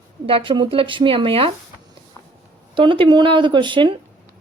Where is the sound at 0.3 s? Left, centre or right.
Right.